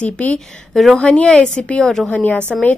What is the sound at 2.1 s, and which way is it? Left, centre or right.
Speech, left.